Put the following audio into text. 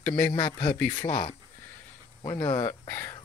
To make my puppy flop. When